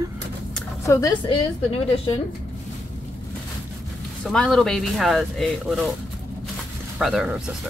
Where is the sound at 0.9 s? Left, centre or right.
Centre.